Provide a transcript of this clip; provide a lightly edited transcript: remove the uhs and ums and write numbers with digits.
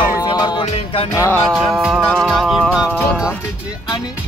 Ani.